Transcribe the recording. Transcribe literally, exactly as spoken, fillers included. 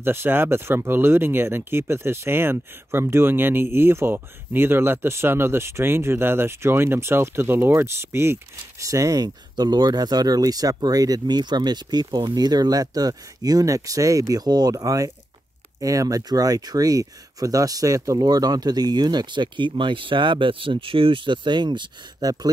The Sabbath from polluting it, and keepeth his hand from doing any evil. Neither let the son of the stranger that hath joined himself to the Lord speak, saying, The Lord hath utterly separated me from his people. Neither let the eunuch say, Behold, I am a dry tree. For thus saith the Lord unto the eunuchs that keep my Sabbaths and choose the things that please.